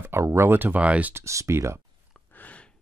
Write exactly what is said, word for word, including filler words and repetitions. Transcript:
A relativized speedup.